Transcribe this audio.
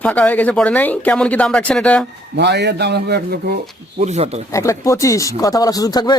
ফাঁকা হয়ে গেছে, পড়ে নাই। কেমন কি দাম রাখছেন এটা? ভাই, এর দাম হবে 1,25,000 টাকা। 1,25,000। কথা বলার সুযোগ থাকবে?